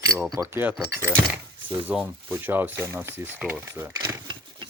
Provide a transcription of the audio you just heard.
Цього пакета. Це сезон почався на всі 100. Це.